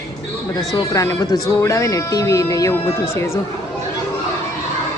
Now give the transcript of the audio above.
બધા છોકરાને બધું જોવડાવે ને, ટીવી ને એવું બધું છે જો.